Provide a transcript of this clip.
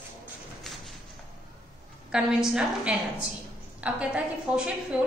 Conventional energy. अब कहता है कि फॉसिल फ्यूल।